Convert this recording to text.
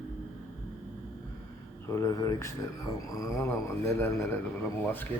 Rolleiflex'ler, aman aman neler neler var ama maske.